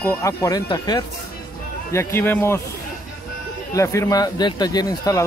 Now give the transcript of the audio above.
A 40 Hz. Y aquí vemos la firma del taller instalador.